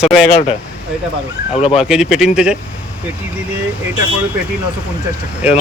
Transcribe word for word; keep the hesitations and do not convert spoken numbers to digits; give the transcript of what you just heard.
এগারোটা। এটা বারোটা। আমরা কেজি পেটি নিতে চাই? পেটি দিলে এটা পড়বে পেটি নশো পঞ্চাশ টাকা। এটা।